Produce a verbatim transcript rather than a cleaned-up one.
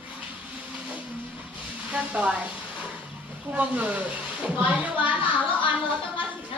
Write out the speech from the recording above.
Các toài. Cô con người.